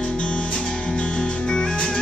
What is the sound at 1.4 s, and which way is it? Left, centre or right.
Music, centre.